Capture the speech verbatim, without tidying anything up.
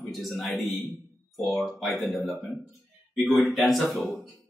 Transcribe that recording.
which is an I D E for Python development. We go into TensorFlow.